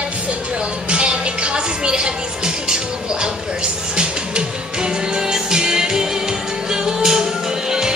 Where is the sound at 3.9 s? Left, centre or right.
Right.